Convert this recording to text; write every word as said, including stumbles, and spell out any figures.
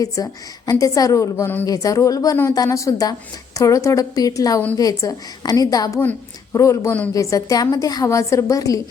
घ्यायचं आणि त्याचा रोल बनवून घ्यायचा. रोल बनवताना सुद्धा थोडं थोडं पीठ लावून घ्यायचं आणि दाबून रोल बनवून घ्यायचा. त्यामध्ये हवा जर भरली.